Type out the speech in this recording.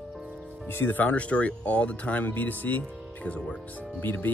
You see the founder story all the time in B2C because it works. In B2B,